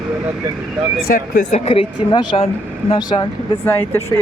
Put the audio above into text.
Церкви закриті, на жаль, на жаль. Ви знаєте, що я.